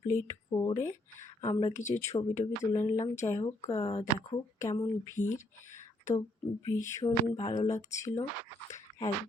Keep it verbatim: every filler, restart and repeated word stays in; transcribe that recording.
করে আমরা কিছু ছবি টবি তুলে নিলাম। যাই হোক, দেখো কেমন ভিড়, তো ভীষণ ভালো লাগছিল। এক।